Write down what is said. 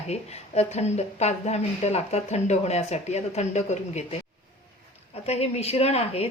आहे. थंड 5-10 मिनटं लागतात थंड होण्यासाठी. आता थंड करून घेते. आता हे मिश्रण आहे.